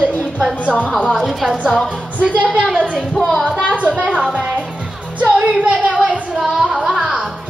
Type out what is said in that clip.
1分钟，好不好？1分钟，时间非常的紧迫，大家准备好没？就预备备位置喽，好不好？